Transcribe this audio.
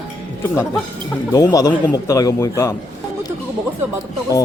좀 낫다. 너무 맛없는 거 먹다가 이거 보니까. 처음부터 그거 먹었으면 맛없다고.